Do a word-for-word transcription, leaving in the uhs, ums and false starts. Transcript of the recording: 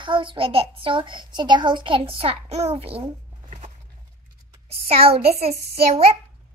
Hose with it so, so the hose can start moving. So this is syrup.